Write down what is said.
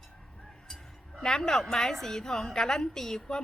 น้ำดอกไม้สีทองการันตีความ